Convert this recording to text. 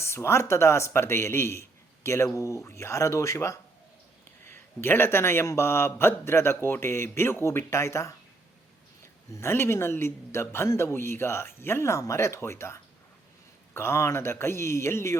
ಸ್ವಾರ್ಥದ ಸ್ಪರ್ಧೆಯಲ್ಲಿ ಗೆಲುವು ಯಾರದೋ ಶಿವ? ಗೆಳೆತನ ಎಂಬ ಭದ್ರದ ಕೋಟೆ ಬಿರುಕು ಬಿಟ್ಟಾಯ್ತಾ? ನಲಿವಿನಲ್ಲಿದ್ದ ಬಂಧವು ಈಗ ಎಲ್ಲ ಮರೆತು ಹೋಯ್ತಾ? ಕಾಣದ ಕೈ ಎಲ್ಲಿಯೋ.